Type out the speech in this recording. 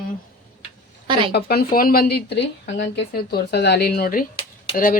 ಪಪ್ಪನ್ phone ಬಂದಿತ್ರಿ, ಹಂಗಂತ case ತೋರ್ಸೋದ್ ಆಲಿಲ್ಲ ನೋಡ್ರಿ. ಅದ್ರ.